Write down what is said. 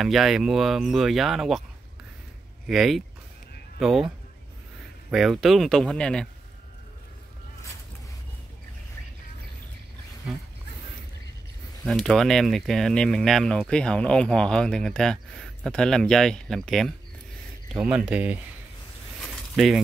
Dây mưa gió nó quật gãy đổ quẹo tứ lung tung hết nha anh em. Nên chỗ anh em thì anh em miền Nam nó khí hậu nó ôn hòa hơn thì người ta có thể làm dây làm kẽm. Chỗ mình thì đi bằng.